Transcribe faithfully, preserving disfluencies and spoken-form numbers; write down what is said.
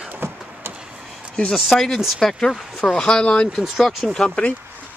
He's a site inspector for a Highline construction company.